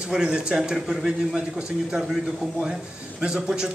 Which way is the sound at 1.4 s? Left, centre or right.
Right.